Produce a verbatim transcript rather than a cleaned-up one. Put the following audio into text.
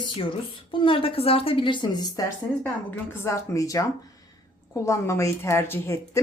Kesiyoruz. Bunları da kızartabilirsiniz isterseniz. Ben bugün kızartmayacağım. Kullanmamayı tercih ettim.